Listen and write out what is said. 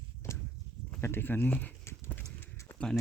या ठिकाणी. पाण्या.